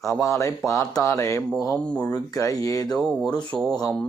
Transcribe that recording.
அவளை பார்த்தாலே முகம் முழுக்க ஏதோ ஒரு சோகம்.